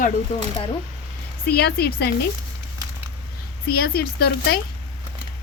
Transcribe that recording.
అడుగుతూ ఉంటారు. Chia seeds అండి, సియా సీడ్స్ దొరుకుతాయి.